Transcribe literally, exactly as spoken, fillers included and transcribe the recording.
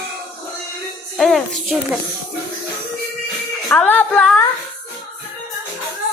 Evet, şimdi. Alo abla.